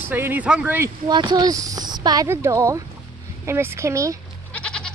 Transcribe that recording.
Saying he's hungry. Wattles by the door, and Miss Kimmy.